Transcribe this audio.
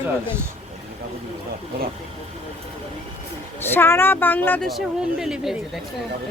সারা বাংলাদেশে home delivery.